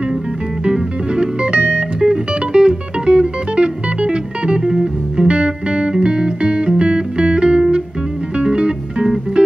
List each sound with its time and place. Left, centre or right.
0.7 s music: right
4.6 s music: centre
5.3 s music: right